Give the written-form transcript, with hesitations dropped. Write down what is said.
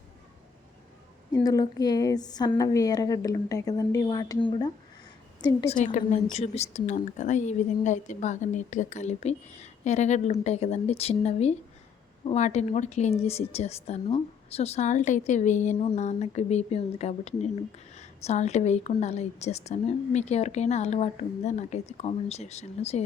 ఇందులోకి సన్నవి ఎర్రగడ్డలు ఉంటాయి కదండి, వాటిని కూడా తింటే. సో ఇక్కడ నేను చూపిస్తున్నాను కదా, ఈ విధంగా అయితే బాగా నీట్గా కలిపి ఎర్రగడ్డలు ఉంటాయి కదండి చిన్నవి, వాటిని కూడా క్లీన్ చేసి ఇచ్చేస్తాను. సో సాల్ట్ అయితే వేయను, నాన్నకి బీపీ ఉంది కాబట్టి నేను సాల్ట్ వేయకుండా అలా ఇచ్చేస్తాను. మీకు ఎవరికైనా అలవాటు ఉందా నాకైతే కామెంట్ సెక్షన్లో షేర్.